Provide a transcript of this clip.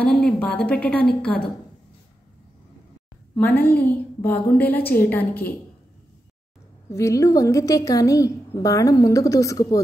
మనల్ని బాధ పెట్టడానికి కాదు, మనల్ని బాగుండేలా చేయటానికే. విల్లు వంగితే కానీ బాణం ముందుకు దూసుకుపోదు.